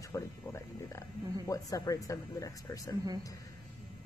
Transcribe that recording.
20 people that can do that. What separates them from the next person?